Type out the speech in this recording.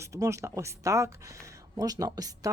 Можна ось так, можна ось так.